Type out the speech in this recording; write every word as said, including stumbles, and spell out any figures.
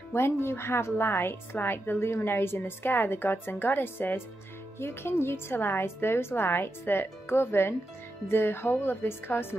When you have lights like the luminaries in the sky, the gods and goddesses, you can utilize those lights that govern the whole of this cosmos.